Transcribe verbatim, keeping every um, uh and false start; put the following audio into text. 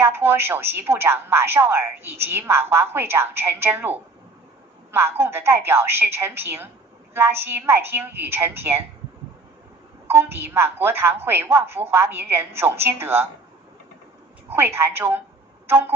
加坡首席部长马绍尔以及马华会长陈贞禄。马共的代表是陈平、拉希麦汀与陈田。公抵满国堂会望福华民人总金德。会谈中，东。